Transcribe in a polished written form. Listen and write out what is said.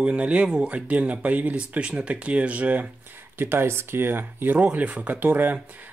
И на левую отдельно появились точно такие же китайские иероглифы, которые